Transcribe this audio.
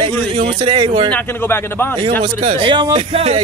You almost said the A word. We're not going to go back into bondage. He almost cussed. He almost cussed.